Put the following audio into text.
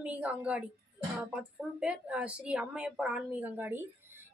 ஆன்மீக அங்காடி. ஃபுல் பேர் ஸ்ரீ அம்மையப்பர் ஆன்மீக அங்காடி.